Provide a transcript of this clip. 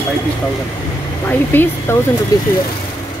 5 piece 1000. 5 piece 1000 rupees இது.